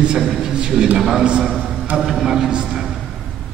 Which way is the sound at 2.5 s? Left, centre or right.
Right.